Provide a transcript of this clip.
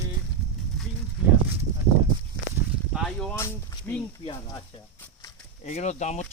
Pink পেয়ারা। আচ্ছা। Taiwan pink পেয়ারা। আচ্ছা। এগুলোর দাম হচ্ছে।